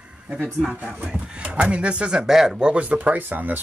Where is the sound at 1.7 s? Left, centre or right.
Centre.